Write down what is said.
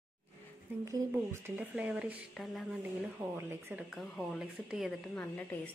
നിങ്ങൾക്ക് ഈ ബൂസ്റ്റിന്റെ ഫ്ലേവർ ഇഷ്ടമല്ല എന്നുണ്ടെങ്കിൽ ഹോർലിക്സ് എടുക്കാം. ഹോർലിക്സ് ഇട്ട് ചെയ്തിട്ട് നല്ല ടേസ്റ്റ്.